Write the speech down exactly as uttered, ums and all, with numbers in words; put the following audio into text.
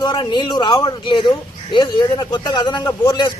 ద్వారా నీళ్లు రావట్లేదు. ఏ- ఏదైనా కొత్తగా అదనంగా బోర్లు.